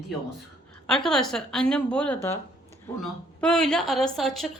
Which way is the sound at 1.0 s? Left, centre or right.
Centre.